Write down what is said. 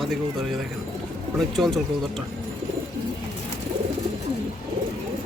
মাদি কবুতর, এই দেখেন অনেক চঞ্চল কবুতরটা।